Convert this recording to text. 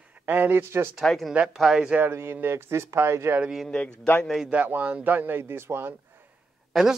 And it's just taken that page out of the index, this page out of the index, don't need that one, don't need this one. And this